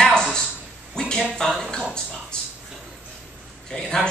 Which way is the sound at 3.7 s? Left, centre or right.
Centre.